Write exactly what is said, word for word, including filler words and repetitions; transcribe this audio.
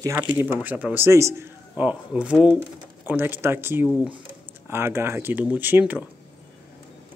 Aqui rapidinho para mostrar para vocês. Ó, eu vou conectar aqui o a garra aqui do multímetro, ó.